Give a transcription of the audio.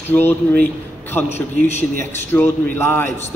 Extraordinary contribution, the extraordinary lives.